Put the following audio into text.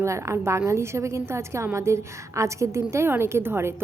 আর বাঙালি হিসেবে কিন্তু আজকে আমাদের আজকের দিনটাই অনেকে ধরে। তো।